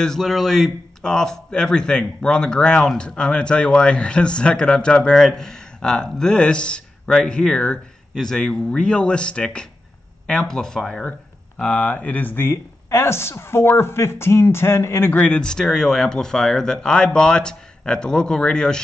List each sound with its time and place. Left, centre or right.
0.0 s speech: centre
11.1 s speech: centre; by 15.1 s left
15.1 s speech: centre